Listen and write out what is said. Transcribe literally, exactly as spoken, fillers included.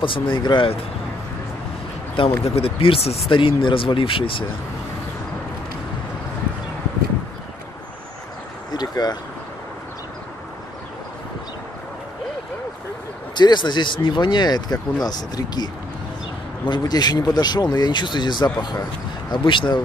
Пацаны играют. Там вот какой-то пирс старинный, развалившийся. И река. Интересно, здесь не воняет, как у нас, от реки. Может быть, я еще не подошел, но я не чувствую здесь запаха. Обычно.